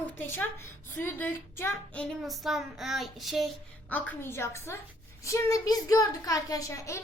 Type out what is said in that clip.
Muhteşem. Suyu dökeceğim. Elim ıslan şey akmayacaksa. Şimdi biz gördük arkadaşlar. El